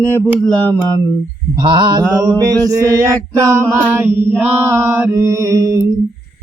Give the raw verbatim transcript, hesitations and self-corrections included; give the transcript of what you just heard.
বুঝলাম আমি ভালোবেসে একটা মাইয়া রে।